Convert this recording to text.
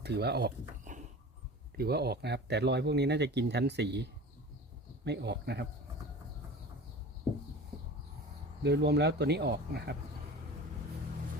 ถือว่าออกนะครับ แต่รอยพวกนี้น่าจะกินชั้นสี ไม่ออกนะครับ โดยรวมแล้วตัวนี้ออกนะครับ